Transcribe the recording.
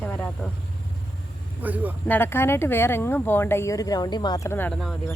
വരാത്തത്? നടക്കാനായിട്ട് വേറെ എങ്ങും പോകണ്ട, ഈ ഒരു ഗ്രൗണ്ടിൽ മാത്രം നടന്നാൽ മതി.